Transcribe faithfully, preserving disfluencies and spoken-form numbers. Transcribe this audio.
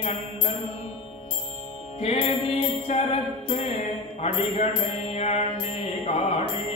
Until கேதீச்சரத்து அடிகளை அணி காழி.